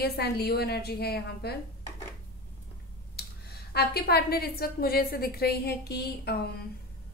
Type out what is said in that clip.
And Leo energy है यहाँ पर। आपके पार्टनर इस वक्त मुझे ऐसे दिख रही है कि